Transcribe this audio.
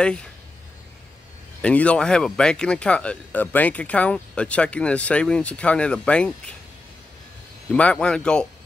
And you don't have a bank account, a checking and a savings account at a bank, you might want to go